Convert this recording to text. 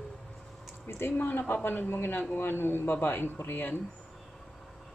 Ito yung mga napapanood mo ginagawa ng babaeng Korean.